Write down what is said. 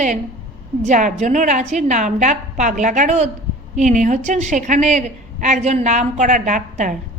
যার জন্য রাঁচির নাম ডাক পাগলাগারদ, ইনি হচ্ছেন সেখানের একজন নাম করা ডাক্তার।